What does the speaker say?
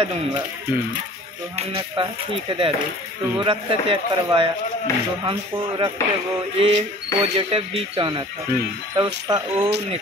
दूंगा। तो हमने कहा ठीक है दे दो। तो वो रक्त चेक करवाया तो हमको रक्त वो ए पॉजिटिव बी चाहना था, तो उसका ओ।